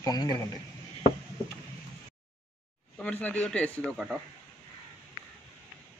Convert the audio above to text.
പൊങ്ങി കിടക്കുന്നുണ്ട്. അപ്പോൾ മനസ്സിലാക്കി ടേസ്റ്റ് ചെയ്ത് നോക്കാം കേട്ടോ.